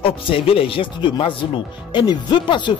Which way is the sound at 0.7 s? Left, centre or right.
Left.